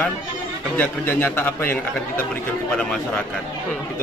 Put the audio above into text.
Kerja-kerja nyata apa yang akan kita berikan kepada masyarakat. Itu.